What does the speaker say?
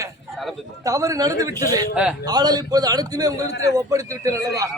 தவறு நடந்து விட்டது. ஆனால் இப்போது அனைத்துமே உங்களிடத்திலே ஒப்படைத்து விட்டேன் அல்லவா?